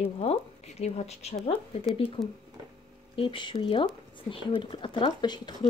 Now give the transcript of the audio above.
خليوها تتشرب. ماذا بيكم غير بشوية تنحيو هذوك الأطراف باش يدخلوا.